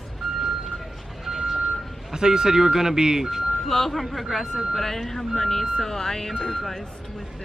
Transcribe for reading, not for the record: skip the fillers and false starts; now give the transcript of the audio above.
I thought you said you were gonna be Flo from Progressive, but I didn't have money, so I improvised with